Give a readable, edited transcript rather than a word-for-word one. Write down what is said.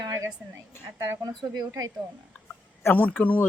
আমার কাছে নাই, আর তারা কোনো ছবি উঠাইতেও না। এমন কোনো।